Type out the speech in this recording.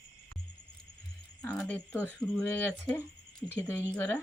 আমাদের তো শুরু হয়ে গেছে পিঠে তৈরি করা।